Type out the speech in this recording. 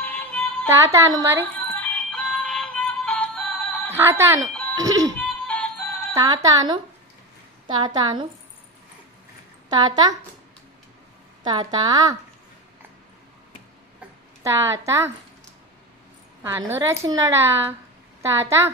తాత అను మరి, తాత అను, తాత అను, తాత అను, తాత తాత తాత అనురా చిన్నోడా, తాత.